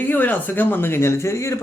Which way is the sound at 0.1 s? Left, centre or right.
Left.